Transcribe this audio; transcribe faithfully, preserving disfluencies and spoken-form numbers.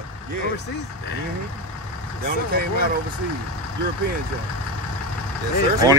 Yeah. Overseas? Mm-hmm. They only came out overseas. European joint. Yes, sir.